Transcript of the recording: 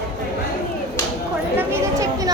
కొండ మీద చెక్కిన.